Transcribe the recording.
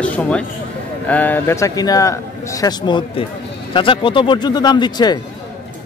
সময় বেচা কিনা শেষ মুহূর্তে। চাচা কত পর্যন্ত দাম দিচ্ছে?